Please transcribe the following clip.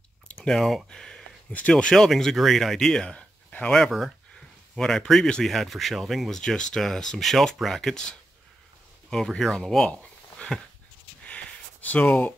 Now, the steel shelving is a great idea. However, what I previously had for shelving was just some shelf brackets over here on the wall. So